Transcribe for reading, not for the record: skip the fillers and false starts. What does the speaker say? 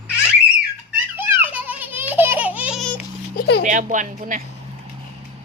ไปเอาบอลพุ่นนะ